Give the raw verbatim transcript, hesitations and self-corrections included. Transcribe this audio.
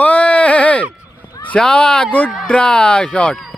ओए Shava, good shot.